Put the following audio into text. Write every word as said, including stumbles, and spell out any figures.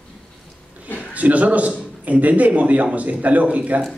Si nosotros entendemos, digamos, esta lógica,